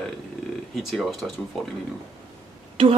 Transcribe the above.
Helt sikkert vores største udfordring lige nu. Du.